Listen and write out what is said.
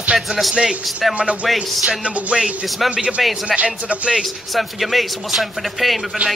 Feds and the snakes, them on the way, send them away. Dismember your veins and I enter the place. Send for your mates, I will send for the pain with a.